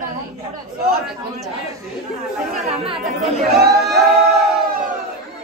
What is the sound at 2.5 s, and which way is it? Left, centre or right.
Speech, right.